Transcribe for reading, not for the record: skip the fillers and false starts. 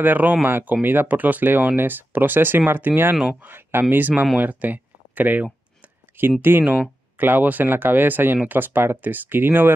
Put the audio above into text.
De Roma, comida por los leones. Proceso y Martiniano, la misma muerte, creo. Quintino, clavos en la cabeza y en otras partes. Quirino.